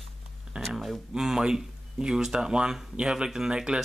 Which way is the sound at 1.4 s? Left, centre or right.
Centre.